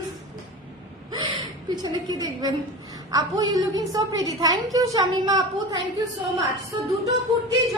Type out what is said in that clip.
পিছনে কি দেখবেন? আপু, you looking so pretty. Thank you Shamima আপু, thank you so much. So দুটো কুর্তি।